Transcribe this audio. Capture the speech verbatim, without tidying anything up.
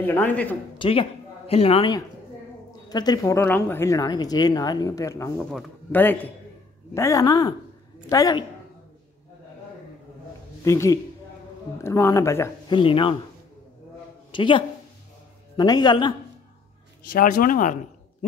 हिल्लना निं ते तूं, ठीक ऐ? हिल्लना निं ऐ। फिर तेरी फोटो लाऊंगा, हिल्लना निं, जे ना हिल्ली फिर लाऊंगा फोटो। बैह् जा इत्थै, बैह् जा ना, बैह् जा। पिंकी, रमान नै बैह् जा, हिल्ली ना हून, ठीक ऐ? मन्नेगी गल्ल ना? छाल छूल निं मारनी।